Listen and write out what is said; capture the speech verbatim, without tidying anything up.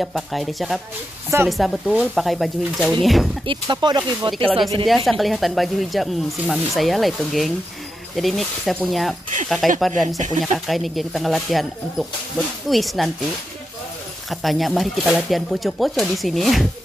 Pakai, dia cakap selesa betul pakai baju hijau ni. Jadi kalau dia sentiasa kelihatan baju hijau, hmm, si mami saya lah itu, geng. Jadi ini saya punya kakak ipar dan saya punya kakak ini, geng, tengah latihan untuk bertwist nanti. Katanya mari kita latihan poco-poco di sini.